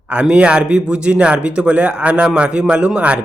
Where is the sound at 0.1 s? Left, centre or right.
Right.